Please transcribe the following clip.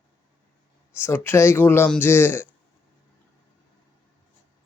So try করলাম যে।